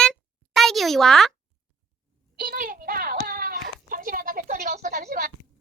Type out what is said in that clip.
딸기우유와 흰우유입니다. 와, 잠시만, 나 배터리가 없어. 잠시만.